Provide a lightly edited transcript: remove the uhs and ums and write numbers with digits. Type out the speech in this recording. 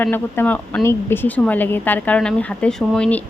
রান্না করতে আমার অনেক বেশি সময় লাগে, তার কারণ আমি হাতে সময় নিয়ে।